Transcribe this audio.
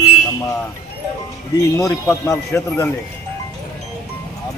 ನಮ್ಮ ಇಡೀ 224 ಕ್ಷೇತ್ರದಲ್ಲಿ.